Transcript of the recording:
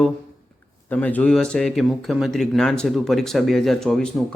તમે જોયું હશે કે મુખ્યમંત્રી જ્ઞાન સેતુ પરીક્ષા 2024નું.